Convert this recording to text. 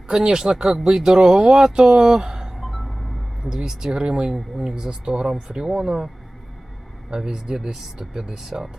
Конечно, как бы и дороговато. 200 гривень у них за 100 грам фреона, а везде десь 150.